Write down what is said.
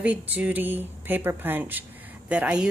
Heavy duty paper punch that I